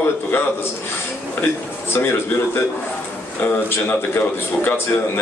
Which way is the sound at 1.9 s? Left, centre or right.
Left.